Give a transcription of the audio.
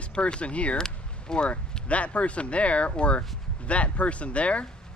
This person here, or that person there, or that person there.